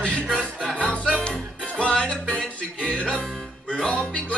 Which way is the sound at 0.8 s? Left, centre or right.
Left.